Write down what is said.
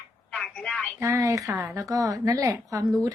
ด่าก็ได้ ได้ค่ะแล้วก็นั่นแหละความรู้